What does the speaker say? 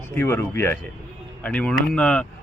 वर उभी आहे आणि म्हणून.